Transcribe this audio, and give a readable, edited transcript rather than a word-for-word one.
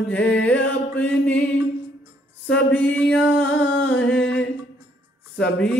मुझे अपनी सभी आहें सभी।